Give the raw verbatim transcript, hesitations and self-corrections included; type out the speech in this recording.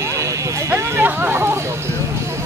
I really are.